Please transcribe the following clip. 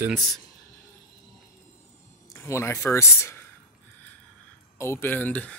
Since when I first opened